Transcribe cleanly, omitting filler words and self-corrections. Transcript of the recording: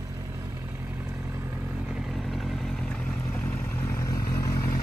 (no speech)